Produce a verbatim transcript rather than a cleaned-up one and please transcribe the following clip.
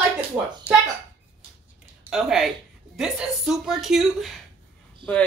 Like this one. Back up. Okay, this is super cute, but